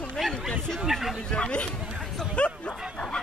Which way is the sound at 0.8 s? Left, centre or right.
Centre.